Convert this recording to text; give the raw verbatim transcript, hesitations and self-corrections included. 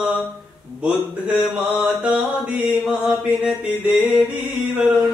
බුද්ධ මාතාදී මහ පිනැති දේවීවරුන්.